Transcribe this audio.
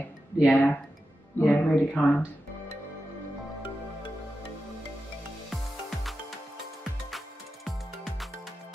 Yeah, really kind.